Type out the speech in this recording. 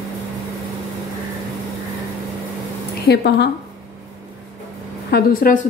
हे पहा, हा दुसरा.